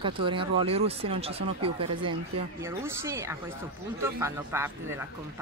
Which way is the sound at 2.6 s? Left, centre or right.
Centre.